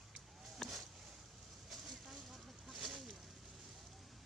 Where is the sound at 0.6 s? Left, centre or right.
Left.